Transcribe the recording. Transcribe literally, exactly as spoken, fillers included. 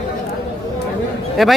এ ভাই।